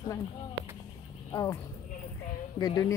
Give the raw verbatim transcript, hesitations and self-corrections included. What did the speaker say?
Man. Oh. Gaduni.